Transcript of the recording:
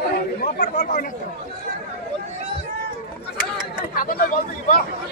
বল পাবে না।